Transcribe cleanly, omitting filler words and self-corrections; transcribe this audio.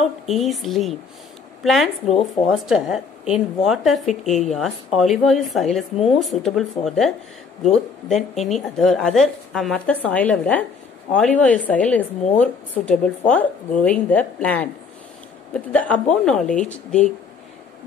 Easily. Plants grow faster in water fit areas. Olive oil soil is more suitable for the growth than any other. மற்ற சாயிலை விட olive oil soil is more suitable for growing the plant. With the above knowledge, they